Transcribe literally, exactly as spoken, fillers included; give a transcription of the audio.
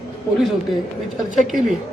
Police होते, मी चर्चा केली.